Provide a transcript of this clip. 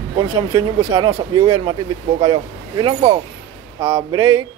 Consumption nyo po sa fuel, matipid po kayo. Yun lang po. Brake.